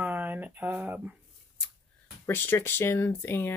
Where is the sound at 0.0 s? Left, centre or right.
Right.